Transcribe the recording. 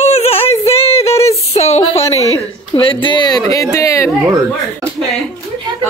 Was I saying? That is so funny. It did. It did. It worked. Okay.